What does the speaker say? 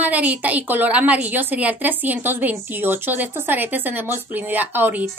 Maderita y color amarillo sería el 328. De estos aretes tenemos disponibilidad ahorita.